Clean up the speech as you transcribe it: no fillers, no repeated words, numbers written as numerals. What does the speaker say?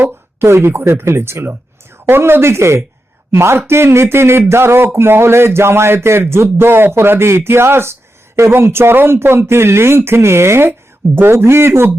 তৈরি করে ফেলেছিল। অন্যদিকে মার্কিন নীতি নির্ধারক মহলে জামায়াতের যুদ্ধ অপরাধী ইতিহাস এবং চরমপন্থী লিঙ্ক নিয়ে গভীর।